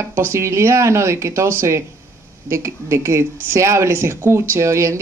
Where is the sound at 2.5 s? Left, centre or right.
Right.